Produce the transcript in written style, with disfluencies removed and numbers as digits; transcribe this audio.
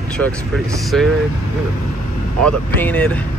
Truck's pretty sick. All the painted.